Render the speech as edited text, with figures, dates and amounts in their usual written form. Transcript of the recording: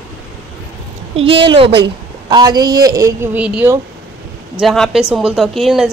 ये लो भाई, आ गई है एक वीडियो जहाँ पे सुंबुल तौकीर नजर।